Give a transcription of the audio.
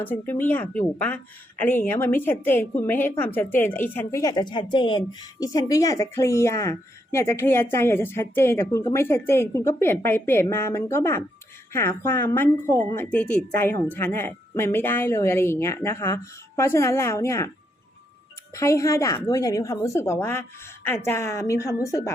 ฉันก็ไม่อยากอยู่ป่ะอะไรอย่างเงี้ยมันไม่ชัดเจน คุณไม่ให้ความชัดเจนไอ้ฉันก็อยากจะชัดเจนอีฉันก็อยากจะเคลียร์อยากจะเคลียร์ใจอยากจะชัดเจน แต่คุณก็ไม่ชัดเจน คุณก็เปลี่ยนไปเปลี่ยนมามันก็แบบหาความมั่นคงในจิตใจของฉันอะมันไม่ได้เลยอะไรอย่างเงี้ยนะคะ เพราะฉะนั้นแล้วเนี่ย ไพ่ห้าดาบด้วยเนี่ยมีความรู้สึกแบบว่า อาจจะมีความรู้สึกแบบ